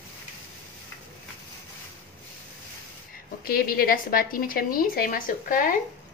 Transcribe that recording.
Okey, bila dah sebati macam ni, saya masukkan.